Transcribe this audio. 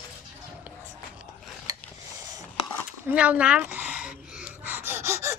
เอาน้ำ